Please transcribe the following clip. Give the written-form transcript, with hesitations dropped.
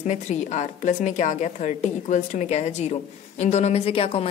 में 3r plus में क्या आ गया 30 इक्वल्स टू में क्या है 0। इन दोनों में से क्या कॉमन।